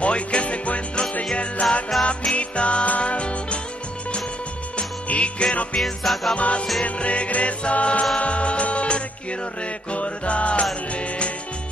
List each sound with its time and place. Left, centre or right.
0.0 s music: left
5.0 s music: left
5.8 s music: centre
6.3 s music: left